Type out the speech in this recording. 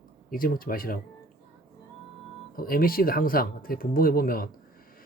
잊어먹지 마시라고. MACD 항상 어떻게 분봉해 보면.